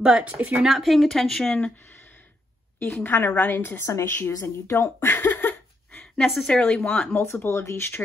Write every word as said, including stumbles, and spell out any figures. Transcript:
But if you're not paying attention, you can kind of run into some issues, and you don't necessarily want multiple of these